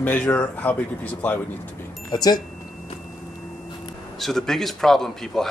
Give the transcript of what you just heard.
Measure how big your piece of plywood needs to be. That's it. So the biggest problem people